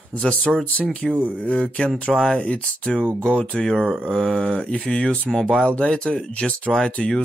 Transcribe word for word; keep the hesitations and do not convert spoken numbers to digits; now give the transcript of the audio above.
The third thing you uh, can try is to go to your, uh, if you use mobile data, just try to use.